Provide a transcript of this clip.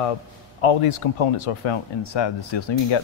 All these components are found inside the system. You got